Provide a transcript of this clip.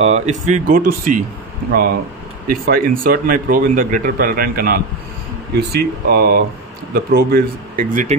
If we go to see, if I insert my probe in the greater palatine canal, you see the probe is exiting.